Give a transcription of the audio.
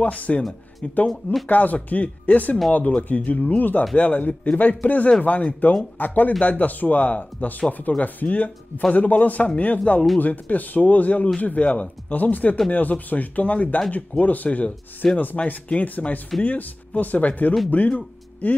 A cena. Então, no caso aqui, esse módulo aqui de luz da vela, ele vai preservar então a qualidade da sua fotografia, fazendo o balanceamento da luz entre pessoas e a luz de vela. Nós vamos ter também as opções de tonalidade de cor, ou seja, cenas mais quentes e mais frias. Você vai ter o brilho e